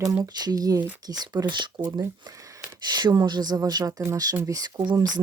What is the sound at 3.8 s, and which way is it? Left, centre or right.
Speech, right.